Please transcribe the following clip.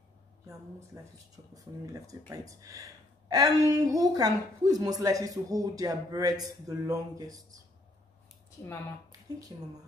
You are most likely to drop your phone left or right. Who is most likely to hold their breath the longest? Kimama. I think Kimama.